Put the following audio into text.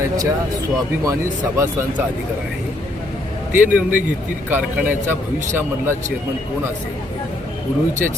च्या स्वाभिमानी सभासदांचा अधिकार आहे, ते निर्णय घेतील. कारखान्याचा भविष्यामधला चेअरमन कोण असेल, पूर्वीच्या.